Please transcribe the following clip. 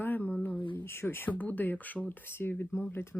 Ну, і що буде, якщо от всі відмовлять в